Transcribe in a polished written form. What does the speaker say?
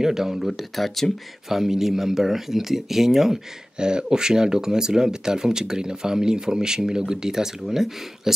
Download ታችም family member፣ ይሄኛውን optional document ስለሆነ ብታልፉም ችግር የለም። Family information የሚለው ግዴታ ስለሆነ።